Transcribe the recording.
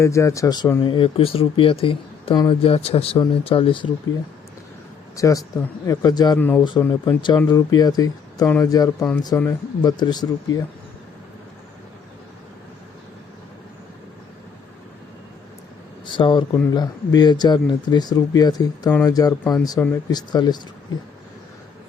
2621 રૂપિયાથી 3640 રૂપિયા. જસદણ 1955 રૂપિયાથી 3532 રૂપિયા. સાવરકુંડલા 2030 રૂપિયાથી 3545 રૂપિયા.